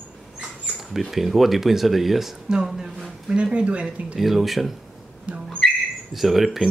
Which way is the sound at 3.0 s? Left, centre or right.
Right.